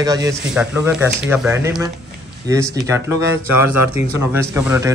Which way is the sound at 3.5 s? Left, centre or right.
Left.